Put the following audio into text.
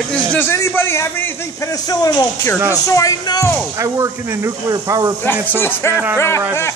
Does anybody have anything penicillin won't cure? No. Just so I know. I work in a nuclear power plant, so it's dead on arrival.